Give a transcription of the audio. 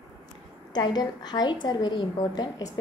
Tidal heights are very important, especially.